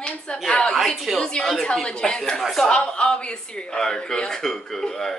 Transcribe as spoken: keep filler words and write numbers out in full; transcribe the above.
Yeah, Stuff out. You get to I kill use your other people intelligence. than myself. So I'll, I'll be a serial All right, killer. Yep. cool, cool, cool. All right.